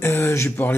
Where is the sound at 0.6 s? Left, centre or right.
Left.